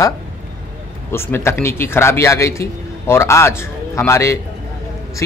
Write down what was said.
उसमें तकनीकी खराबी आ गई थी और आज हमारे।